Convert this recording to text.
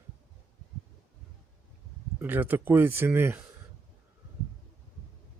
Для такої ціни.